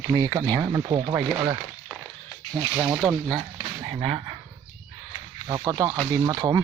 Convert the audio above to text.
มีก็เห็นไหมมันโผล่เข้าไปเยอะเลย เนี่ยแสดงว่าต้นนะเห็นไหมฮะ เราก็ต้องเอาดินมาถม